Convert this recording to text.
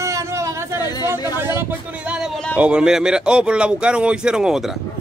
Nueva, gracias al que me dio la oportunidad de volar. Oh, pero mira, mira. Oh, pero la buscaron o hicieron otra.